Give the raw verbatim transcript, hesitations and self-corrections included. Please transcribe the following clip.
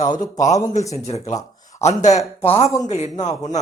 பாவங்கள் செஞ்சிருக்கலாம். அந்த பாவங்கள் என்ன ஆகும்னா